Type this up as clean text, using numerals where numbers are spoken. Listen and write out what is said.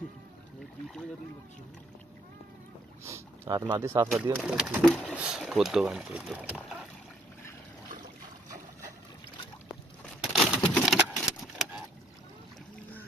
हाथ में आधी साफ कर दिया, खोद दो, खोद दो।